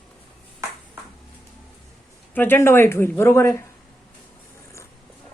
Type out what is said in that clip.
प्रचंड वाईट होईल, बरोबर आहे.